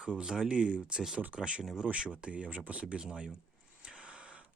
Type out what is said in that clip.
Взагалі цей сорт краще не вирощувати, я вже по собі знаю.